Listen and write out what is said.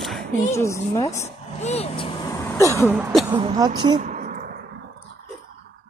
Ինչ ուզում ես։ Ինչ։ Հագի։